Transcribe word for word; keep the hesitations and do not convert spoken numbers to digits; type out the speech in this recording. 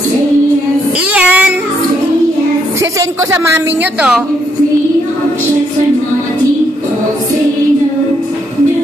Ian! Sisend ko sa mami nyo to. Three objects are not equal. Say no.